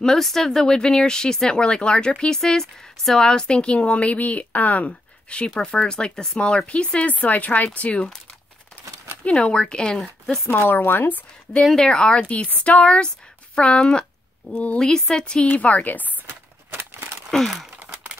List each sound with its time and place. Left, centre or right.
0.0 s speech: centre; by 8.0 s left
9.2 s speech: centre
10.5 s speech: left
11.6 s speech: centre
14.5 s speech: left
14.8 s speech: centre
15.4 s speech: left
17.3 s sigh: centre